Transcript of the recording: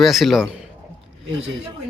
ছিল। এই যে।